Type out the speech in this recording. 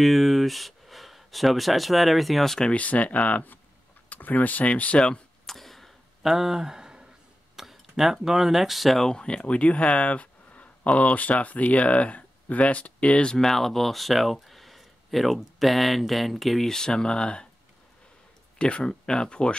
Shoes. So besides for that, everything else is going to be pretty much the same. So now going to the next. So yeah, we do have all the little stuff. The vest is malleable, so it'll bend and give you some different portions.